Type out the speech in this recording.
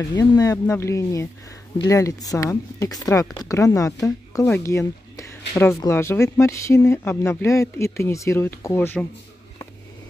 Мгновенное обновление для лица, экстракт граната, коллаген. Разглаживает морщины, обновляет и тонизирует кожу.